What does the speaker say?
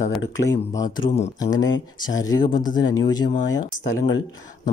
അടുക്കളയും ബാത്റൂമും അങ്ങനെ ശാരീരിക ബന്ധത്തിന് അനുയോജ്യമായ സ്ഥലങ്ങൾ.